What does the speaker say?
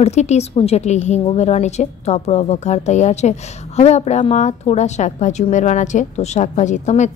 અડધી ટીસ્પૂન જેટલી હિંગ ઉમેરવાની છે. તો આપણો આ વઘાર તૈયાર છે. હવે આપણે આમાં થોડા શાકભાજી ઉમેરવાના છે. તો શાકભાજી તમે